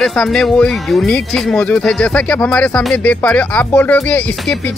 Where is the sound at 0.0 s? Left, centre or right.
Centre.